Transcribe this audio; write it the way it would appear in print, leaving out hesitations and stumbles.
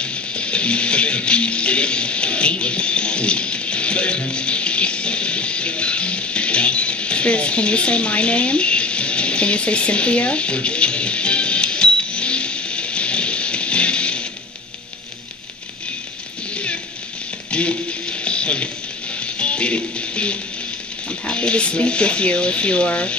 Spirits, can you say my name? Can you say Cynthia? I'm happy to speak with you if you are.